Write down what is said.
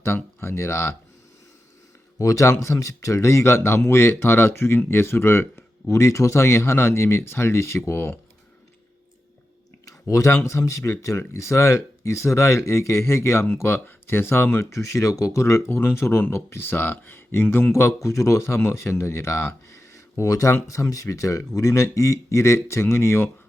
마땅하니라. 5장 30절 너희가 나무에 달아 죽인 예수를 우리 조상의 하나님이 살리시고. 5장 31절 이스라엘에게 회개함과 죄사함을 주시려고 그를 오른손으로 높이사 임금과 구주로 삼으셨느니라. 5장 32절 우리는 이 일의 증인이요.